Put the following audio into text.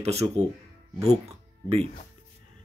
पशु को भूख भी।